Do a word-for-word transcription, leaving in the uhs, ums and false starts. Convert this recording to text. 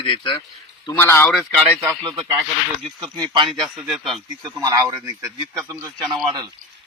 द्यायचं. तुम्हाला आवरेज काढायचं असलं तर काय करायचं, जितकं तुम्ही पाणी जास्त देताल तितकं तुम्हाला आवरेज निघतं. जितकं तुमचं चना वाढेल.